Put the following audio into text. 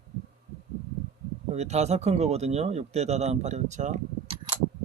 여기 다 섞은 거거든요. 6대 다단 발효차.